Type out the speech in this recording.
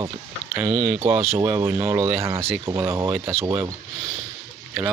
en un licuado su huevo y no lo dejan así como dejó esta su huevo. Yo le